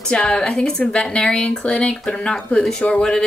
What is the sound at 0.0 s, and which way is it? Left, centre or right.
Speech, centre.